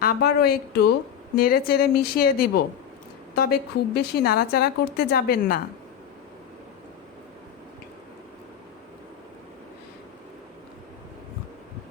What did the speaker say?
আবারও একটু নেড়েচেড়ে মিশিয়ে দিব, তবে খুব বেশি নাড়াচাড়া করতে যাবেন না।